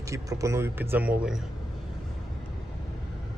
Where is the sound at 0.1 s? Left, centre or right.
Centre.